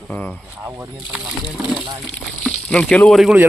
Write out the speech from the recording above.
ಯಾವ ವರಿ ಅಂತಲ್ಲ, ನಮ್ಮದೇ ಅಂತ ಎಲ್ಲ ಆಯ್ತು. ನಾನು ಕೆಲವು ಹೋರಿಗಳು.